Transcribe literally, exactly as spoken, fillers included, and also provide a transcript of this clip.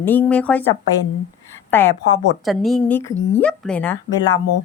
นิ่งไม่ค่อยจะเป็น แต่พอบทจะนิ่งนี่คือเงียบเลยนะ เวลาโม